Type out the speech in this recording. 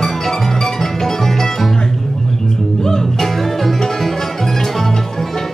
(no speech)